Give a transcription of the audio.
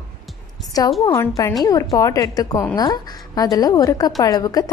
Stove on பண்ணி ஒரு பாட் எடுத்துக்கோங்க. அதில் 1 கப் அளவுக்கு